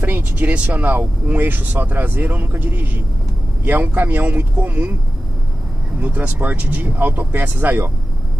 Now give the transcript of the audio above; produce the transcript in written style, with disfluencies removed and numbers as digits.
Frente direcional, um eixo só traseiro, eu nunca dirigi. E é um caminhão muito comum no transporte de autopeças aí, ó.